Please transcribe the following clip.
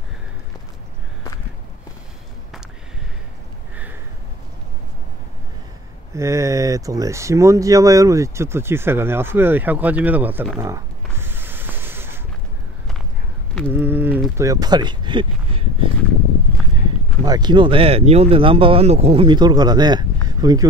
下文字山よりもちょっと小さいかね。あそこは180メートルだったかな。やっぱりまあ昨日ね、日本でナンバーワンの古墳見とるからね、雰囲気。